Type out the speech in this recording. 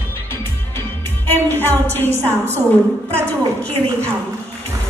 MLG 30 ประจวบคีรีขันธ์